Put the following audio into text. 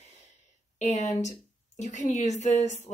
And you can use this